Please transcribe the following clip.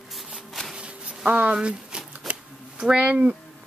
Brand.